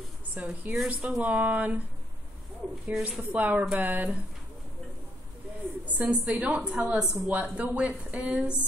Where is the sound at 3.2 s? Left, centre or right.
Centre.